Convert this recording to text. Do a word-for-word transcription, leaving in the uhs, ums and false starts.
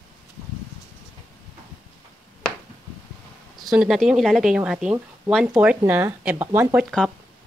Susunod natin yung ilalagay yung ating one fourth na, eh, one fourth cup.